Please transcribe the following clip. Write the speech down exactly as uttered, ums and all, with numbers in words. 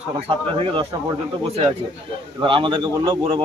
সকাল সাতটা থেকে দশটা পর্যন্ত বসে আছে। এবার আমাদেরকে বললো বুড়ো।